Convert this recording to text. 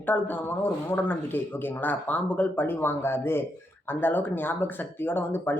முட்டாள்தனமான ஒரு மூட நம்பிக்கை, ஓகேங்களா? பாம்புகள் பழி வாங்காது, அந்த அளவுக்கு ஞாபக சக்தியோடு வந்து பழி.